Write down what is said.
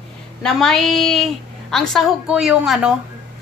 Na may, ang sahog ko yung ano,